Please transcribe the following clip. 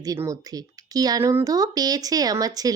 মধ্যে। কি আনন্দ পেয়েছে আমার ছেলে।